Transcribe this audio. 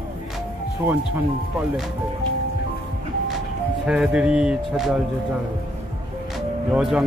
수원천 빨래터예요. 새들이 제잘제잘 여장.